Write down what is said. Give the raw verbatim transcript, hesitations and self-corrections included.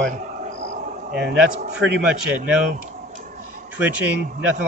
And that's pretty much it. No twitching, nothing.